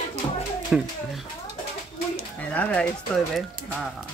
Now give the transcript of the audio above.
Mira, ve, ahí estoy, ve. Ah.